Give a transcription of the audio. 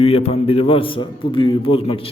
Büyü yapan biri varsa bu büyüyü bozmak için.